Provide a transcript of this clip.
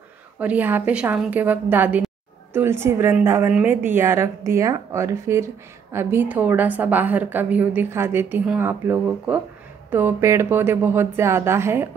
और यहाँ पे शाम के वक्त दादी ने तुलसी वृंदावन में दिया रख दिया। और फिर अभी थोड़ा सा बाहर का व्यू दिखा देती हूँ आप लोगों को। तो पेड़ पौधे बहुत ज़्यादा है।